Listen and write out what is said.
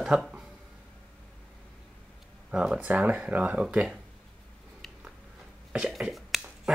Thấp. Rồi, bật sáng này, rồi ok.